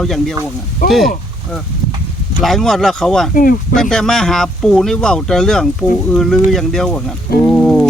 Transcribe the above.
อย่างเดียวว่างั้น โอ้ หลายงวดแล้วเขาว่า ตั้งแต่มาหาปู่นี่เว้าแต่เรื่องปู่อือลืออย่างเดียวว่างั้น โอ้